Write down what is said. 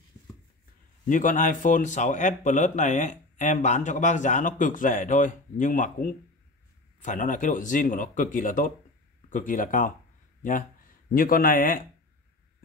Như con iPhone 6s Plus này ấy, em bán cho các bác giá nó cực rẻ thôi, nhưng mà cũng phải nói là cái độ zin của nó cực kỳ là tốt, cực kỳ là cao nhá. Như con này ấy.